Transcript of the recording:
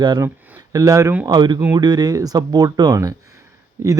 കാരണം എല്ലാവരും അവർക്കും കൂടി ഒരു സപ്പോർട്ടുമാണ്. ഇത്.